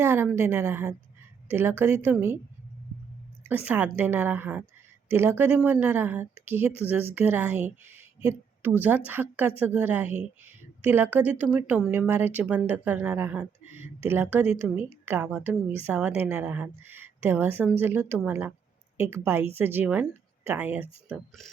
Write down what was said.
आराम देणार आहात? तिला कधी तुम्ही साथ देणार आहात? तिला कधी म्हणणार आहात की हे तुझंच घर आहे, हे तुझाच हक्काचं घर आहे? तिला कधी तुम्ही टोमणे मारायचे बंद करणार आहात? तिला कधी तुम्ही कामातून विसावा देणार आहात? तेव्हा समजेल हो तुम्हाला एक बाईचं जीवन काय असतं.